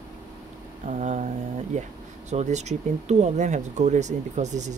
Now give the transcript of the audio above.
Yeah, so this 3 pin, two of them have to go this in because this is